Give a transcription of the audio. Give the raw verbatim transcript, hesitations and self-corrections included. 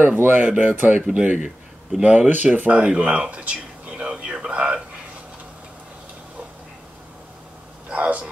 Vlad that type of nigga. But nah, this shit funny though. Amount that you, you know, you're able to hide. Hide some.